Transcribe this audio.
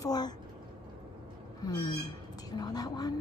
For? Do you know that one?